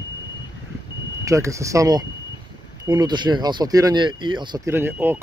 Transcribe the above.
Čeka se samo unutrašnje asfaltiranje i asfaltiranje oko.